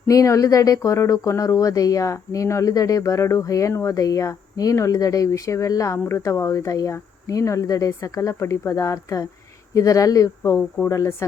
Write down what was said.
ನೀನೊಲಿದಡೆ ಕೊರಡು ಕೊನರುವದಯ್ಯ, ನೀನೊಲಿದಡೆ ಬರಡು ಹಯನುವದಯ್ಯ, ನೀನೊಲಿದಡೆ ವಿಷವೆಲ್ಲ ಅಮೃತವಾವುದಯ್ಯ, ನೀನೊಲಿದಡೆ ಸಕಲ ಪಡಿಪದಾರ್ಥ ಇದರಲ್ಲಿಪ್ಪವು ಕೂಡಲ.